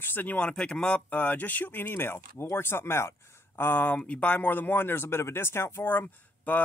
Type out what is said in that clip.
Interested and you want to pick them up, just shoot me an email. We'll work something out. You buy more than one, there's a bit of a discount for them.